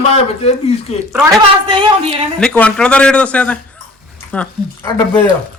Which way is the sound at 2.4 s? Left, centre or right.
Centre.